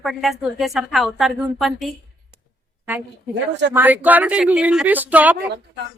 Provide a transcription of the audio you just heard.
पडल्यास दुर्गेसारखा अवतार घेऊन पण ती काय Recording will be stop.